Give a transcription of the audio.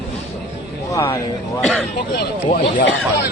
Wah, wah. Oh iya.